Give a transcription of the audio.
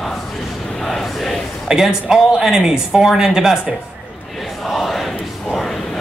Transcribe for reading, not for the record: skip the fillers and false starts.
Against all enemies, foreign and domestic.